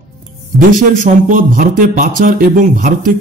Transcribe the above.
দেশের সম্পদ ভারতে পাচার এবং ভারতে।